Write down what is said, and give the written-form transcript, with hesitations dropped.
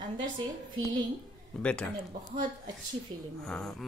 अंदर से feeling better, बहुत अच्छी फीलिंग। हाँ।